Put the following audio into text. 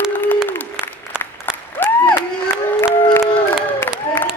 Danielle.